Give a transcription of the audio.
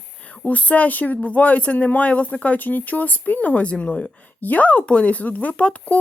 Усе, що відбувається, не має, власне кажучи, нічого спільного зі мною. Я опинився тут випадково.